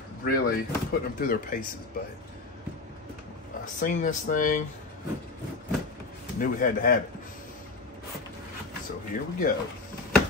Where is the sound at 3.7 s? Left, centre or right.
Left.